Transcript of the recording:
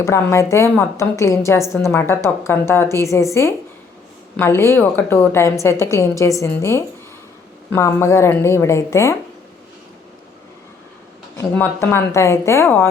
ఇప్పుడు అమ్మ అయితే మొత్తం క్లీన్ చేస్తుంది అన్నమాట. తొక్కంతా తీసేసి మళ్ళీ ఒక 2 టైమ్స్ అయితే క్లీన్ చేసింది మా అమ్మగారండి ఈవిడైతే. మొత్తం అంతా అయితే వాష్.